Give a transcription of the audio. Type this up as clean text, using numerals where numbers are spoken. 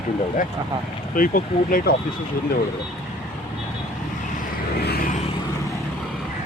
ഉണ്ട് അവിടെ. സോ ഇപ്പോൾ കൂടുതലായിട്ട് ഓഫീസേഴ്സ് ഉണ്ട് ഇവിടെ.